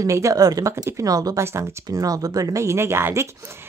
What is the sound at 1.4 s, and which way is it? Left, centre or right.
Speech, right.